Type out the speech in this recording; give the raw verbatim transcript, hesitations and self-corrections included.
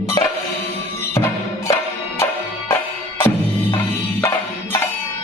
(no speech)